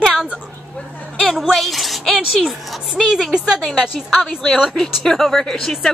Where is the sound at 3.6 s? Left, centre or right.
Centre.